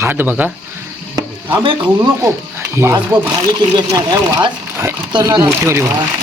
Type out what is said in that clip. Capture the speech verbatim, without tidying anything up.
हात बघा. आंबे खाऊ नको. वास बघ, भारी किरवेस नाही काय वास खतरनाक. मोठीवाली बघा.